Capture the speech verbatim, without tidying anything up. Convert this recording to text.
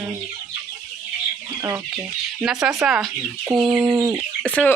Okay. Na sasa ku so.